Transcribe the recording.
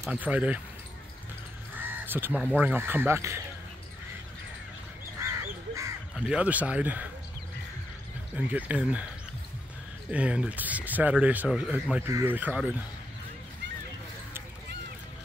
On Friday. So tomorrow morning I'll come back on the other side and get in. And it's Saturday, so it might be really crowded.